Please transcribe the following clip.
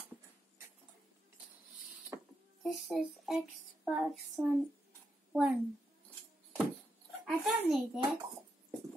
This is Xbox One. I don't need it.